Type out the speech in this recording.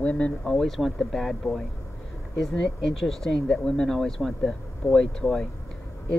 Women always want the bad boy? Isn't it interesting that women always want the boy toy?